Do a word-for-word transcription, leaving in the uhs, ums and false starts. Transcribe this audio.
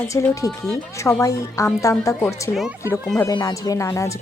ছিল ঠিকই, সবাই আমতা আমতা করছিল কীরকমভাবে নাচবে না নাচবে।